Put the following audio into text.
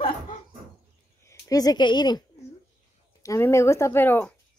Fíjese que, Irin, a mí me gusta, pero.